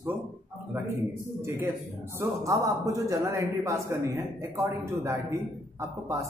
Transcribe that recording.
को रखेंगे, ठीक है। सो अब आपको जो जर्नल एंट्री पास करनी है according to that ही आपको पास।